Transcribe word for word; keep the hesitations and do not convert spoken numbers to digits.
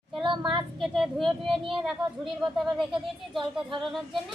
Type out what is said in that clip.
চলো মাছ কেটে ধুয়ে টুয়ে নিয়ে দেখো ঝুড়ির ভেতরে রেখে দিয়েছি জলটা ঝরানোর জন্য।